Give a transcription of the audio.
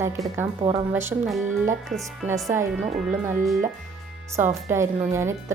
ഉണ്ടാക്കിയെടുക്കാം. പുറം വശം നല്ല ക്രിസ്പ്നെസ് ആയിരുന്നു, ഉള്ളിൽ നല്ല സോഫ്റ്റ് ആയിരുന്നു. ഞാൻ ഇത്ര